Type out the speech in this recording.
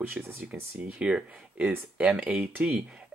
which is, as you can see here, is MAT.